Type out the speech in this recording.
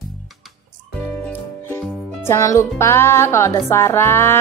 Jangan lupa kalau ada saran.